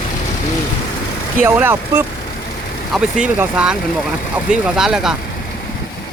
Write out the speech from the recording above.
นี่เกี่ยวแล้วปุ๊บ เอาไปสีเป็นข้าวสาร เพิ่นบอกนะ เอาไปสีเป็นข้าวสารแล้วก็